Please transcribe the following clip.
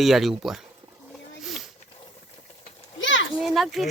તૈયારી ઉપર. મેં નાખી.